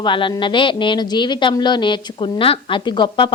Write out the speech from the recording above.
అన్నదే నేను జీవితంలో నేర్చుకున్న అతి గొప్ప.